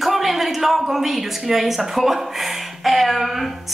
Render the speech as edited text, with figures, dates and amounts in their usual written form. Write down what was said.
Det kommer bli en väldigt lagom video skulle jag gissa på.